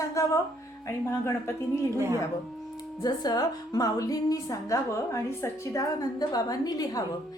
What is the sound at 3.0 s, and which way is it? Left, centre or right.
A woman's voice, left.